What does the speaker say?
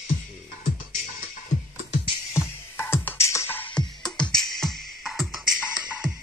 Mantap.